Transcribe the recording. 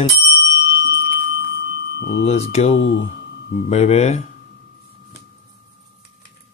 Let's go, baby.